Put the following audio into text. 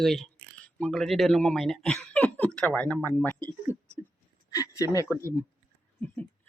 ย มันก็เลยได้เดินลงมาใหม่เนี่ย ถวายน้ำมันใหม่ ที่แม่กวนอิม